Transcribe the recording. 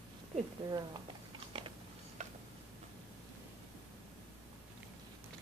Good girl.